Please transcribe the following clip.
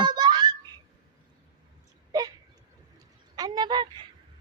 Bak. Anne bak.